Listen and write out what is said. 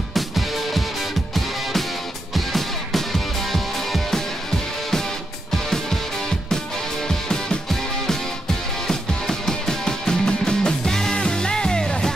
It's getting late.